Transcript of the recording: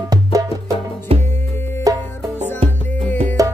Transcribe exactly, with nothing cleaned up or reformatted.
Jerusalem.